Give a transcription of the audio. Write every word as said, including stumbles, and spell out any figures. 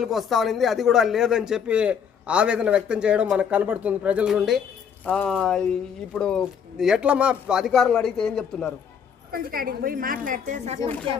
వస్తా అనింది, అది కూడా లేదని చెప్పి ఆవేదన వ్యక్తం చేయడం మనకు కనబడుతుంది ప్రజల నుండి. ఆ, ఇప్పుడు ఎట్లా మా అధికారులు అడిగితే ఏం చెప్తున్నారు? సర్పంచ్ కాడికి పోయి మాట్లాడితే సర్పంచ్.